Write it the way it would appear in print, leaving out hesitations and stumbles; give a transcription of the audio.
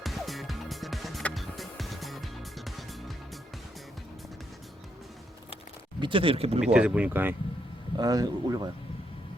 밑에서 이렇게 물고 밑에서 보니까. 와. 아, 올려봐요.